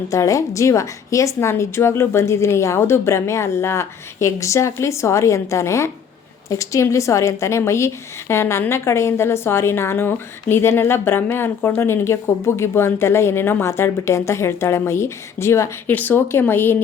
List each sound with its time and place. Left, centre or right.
0.1 s a woman's voice: left
15.9 s speech: left